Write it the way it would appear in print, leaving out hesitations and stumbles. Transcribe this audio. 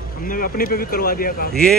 हमने अपने पे भी करवा दिया काम। ये।